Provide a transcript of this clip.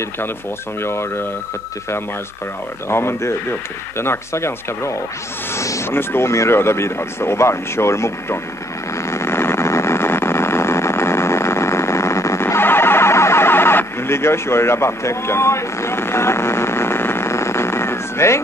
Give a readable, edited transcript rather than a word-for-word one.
Kan du få som gör 75 miles per hour. Ja, men det är okej. Den axar ganska bra. Och nu står min röda bil alltså och varmkör motorn. Nu ligger jag och kör i rabatthäcken. Sväng!